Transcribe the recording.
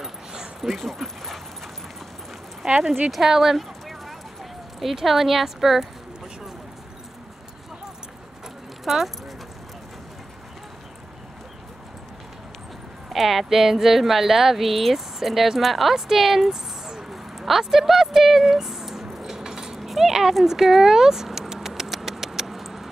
Athens, you tell him. Are you telling Jasper? Huh? Athens, there's my lovies, and there's my Austins. Austin Bostons! Hey, Athens girls.